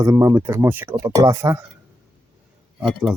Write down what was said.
Mamy termosik od Atlasa. Atlas.